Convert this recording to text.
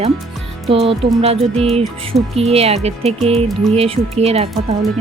তো তোমরা যদি শুকিয়ে আগের থেকে ধুয়ে শুকিয়ে রাখো তাহলে।